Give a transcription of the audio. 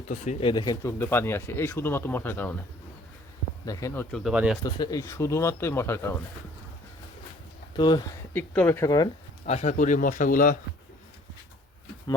করতেছি, এই দেখেন চোখ দিয়ে পানি আসে, এই শুধুমাত্র মশার কারণে। দেখেন ওর চোখ দিয়ে পানি আসতেছে এই শুধুমাত্র এই মশার কারণে। তো একটু অপেক্ষা করেন, আশা করি মশাগুলা।